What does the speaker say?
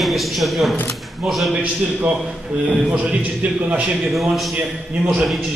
Jest przedmiotu. Może liczyć tylko na siebie wyłącznie, nie może liczyć.